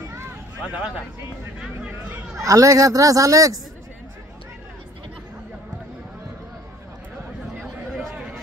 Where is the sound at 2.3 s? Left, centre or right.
Right.